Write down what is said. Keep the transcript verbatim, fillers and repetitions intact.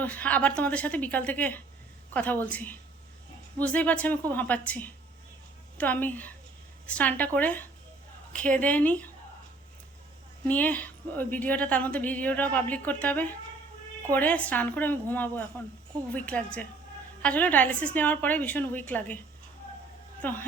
আবার তোমাদের সাথে বিকাল থেকে কথা বলছি। বুঝতেই পারছি আমি খুব হাঁপাচ্ছি। তো আমি স্নানটা করে খেয়ে দেয়ে নিই, নিয়ে ওই ভিডিওটা, তার মধ্যে ভিডিওটা পাবলিক করতে হবে, করে স্নান করে আমি ঘুমাবো এখন। খুব উইক লাগছে, আসলে ডায়ালিসিস নেওয়ার পরে ভীষণ উইক লাগে। তো।